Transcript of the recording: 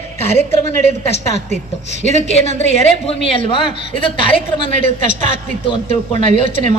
ಕಾರ್ಯಕ್ರಮ ನಡೆಯೋದು ಕಷ್ಟ ಆಗ್ತಿತ್ತು. ಇದಕ್ಕೆ ಏನಂದ್ರೆ ಎರೆ ಭೂಮಿ ಅಲ್ವಾ, ಇದು ಕಾರ್ಯಕ್ರಮ ನಡೆಯೋದು ಕಷ್ಟ ಆಗ್ತಿತ್ತು ಅಂತ ತಿಳ್ಕೊಂಡು ನಾವು ಯೋಚನೆ.